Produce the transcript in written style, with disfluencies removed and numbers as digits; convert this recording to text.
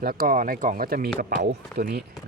แล้วก็ในกล่องก็จะมีกระเป๋าตัวนี้